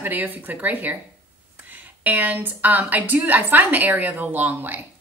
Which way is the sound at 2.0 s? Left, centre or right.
Right.